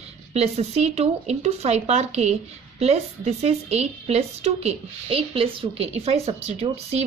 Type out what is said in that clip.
plus C2 into 5 power k plus this is 8 plus 2k, 8 plus 2k. If I substitute C1